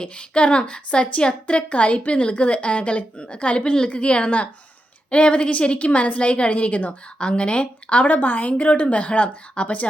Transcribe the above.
കാരണം സച്ചി അത്ര കലിപ്പിൽ നിൽക്കുകയാണെന്ന് രേവതിക്ക് ശരിക്കും മനസ്സിലായി കഴിഞ്ഞിരിക്കുന്നു. അങ്ങനെ അവിടെ ഭയങ്കരമായിട്ടും ബഹളം. അപ്പൊ.